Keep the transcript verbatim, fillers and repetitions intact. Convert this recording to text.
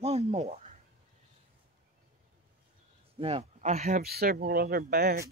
One more. Now, I have several other bags.